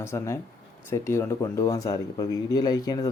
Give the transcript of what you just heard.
തന്നെ സെറ്റ് ചെയ്തുകൊണ്ട് കൊണ്ടുപോകാൻ സാധിക്കും. അപ്പോൾ വീഡിയോ ലൈക്ക് ചെയ്യാനും.